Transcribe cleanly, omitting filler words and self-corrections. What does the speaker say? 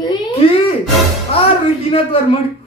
¿Qué? Ah, Regina, tu armario.